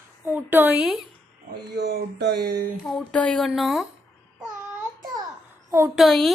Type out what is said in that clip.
ഔട്ടായി. അയ്യോ, ഔട്ടായേ. ഔട്ടായി കണ്ണാ, ഔട്ടായി.